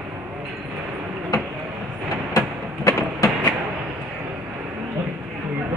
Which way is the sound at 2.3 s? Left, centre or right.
Left.